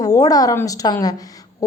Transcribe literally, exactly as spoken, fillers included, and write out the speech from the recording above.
ஓட ஆரம்பிச்சிட்டாங்க.